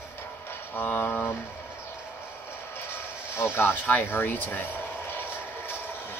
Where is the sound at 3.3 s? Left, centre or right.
Left.